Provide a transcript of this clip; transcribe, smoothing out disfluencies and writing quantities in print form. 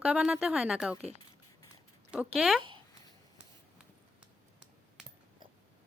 বোকা বানাতে হয় না কাউকে। ওকে?